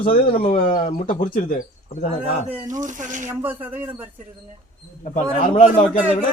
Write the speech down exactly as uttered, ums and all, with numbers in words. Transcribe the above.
சதவீதம் நம்ம முட்டை பொரிச்சிருது, அப்படிதானக்கா? அதாவது நூறு சதவீதம், எண்பது சதவீதம் பறிச்சிருதுங்க. இப்போ நார்மலாக நம்ம வைக்கிறத விட.